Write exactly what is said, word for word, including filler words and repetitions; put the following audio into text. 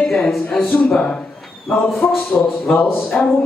Dance en Zumba, maar ook foxtrot, wals en.